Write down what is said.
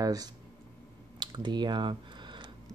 Has the